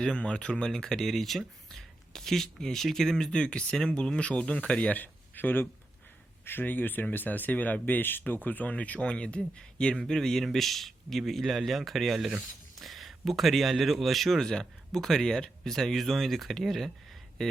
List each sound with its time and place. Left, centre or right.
0.0 s speech: centre
4.9 s a man's voice: left; by 14.3 s centre
14.3 s speech: centre
17.4 s a sound: centre